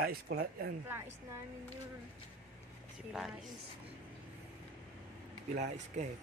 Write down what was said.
Pilais ko lahat yan. Plais namin yun. Si Plais. Pilais ka eh.